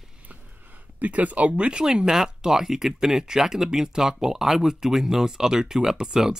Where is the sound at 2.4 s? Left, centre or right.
Centre.